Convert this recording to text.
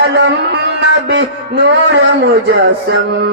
আলম নবী নূর মুজাসম।